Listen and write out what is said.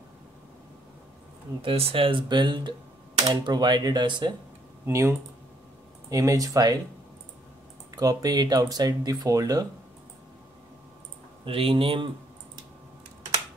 This has built and provided us a new image file. Copy it outside the folder, rename.